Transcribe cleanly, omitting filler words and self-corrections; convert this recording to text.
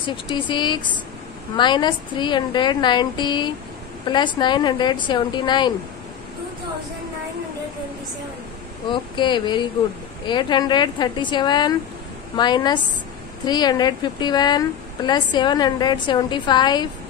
66 minus 390 plus 979. 2927. Okay, very good. 837 minus 351 plus 775.